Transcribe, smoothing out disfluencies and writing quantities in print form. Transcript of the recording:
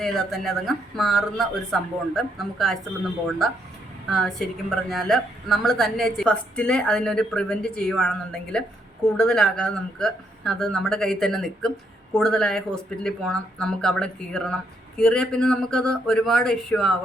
ചെയ്താൽ തന്നെ അതങ്ങ് മാറുന്ന ഒരു സംഭവമുണ്ട്. നമുക്ക് ആശുപത്രിയിലൊന്നും പോകണ്ട. ശരിക്കും പറഞ്ഞാൽ നമ്മൾ തന്നെ ഫസ്റ്റിൽ അതിനൊരു പ്രിവെൻറ്റ് ചെയ്യുവാണെന്നുണ്ടെങ്കിൽ കൂടുതലാകാതെ നമുക്ക് അത് നമ്മുടെ കയ്യിൽ തന്നെ നിൽക്കും. കൂടുതലായ ഹോസ്പിറ്റലിൽ പോകണം, നമുക്കവിടെ കീറണം. കീറിയാൽ പിന്നെ നമുക്കത് ഒരുപാട് ഇഷ്യൂ ആവും.